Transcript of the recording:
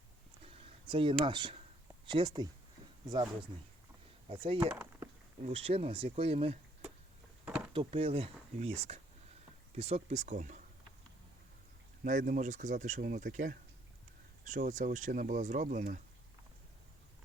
Це є наш чистий забрусний, а це є вощина, з якої ми топили віск. Пісок піском. Навіть не можу сказати, що воно таке, що оця вощина була зроблена.